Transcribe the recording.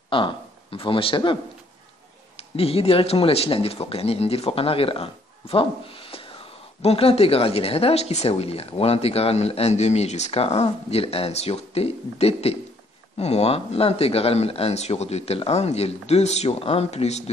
1. مفهوم الشباب؟ اللي هي directement هادشي اللي عندي الفوق، يعني عندي الفوق أنا غير 1. مفهوم؟ Donc l'intégrale ديال هذا اش كيساوي ليا؟ هو l'intégrale من 1 demi jusqu'à 1 ديال 1 sur t dt moins l'intégrale من 1 sur 2 تال 1 ديال 2 sur 1 plus 2.